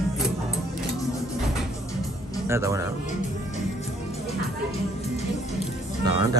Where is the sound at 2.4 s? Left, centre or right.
Centre.